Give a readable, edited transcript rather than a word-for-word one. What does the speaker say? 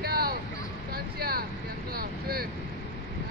跳三下，两个去。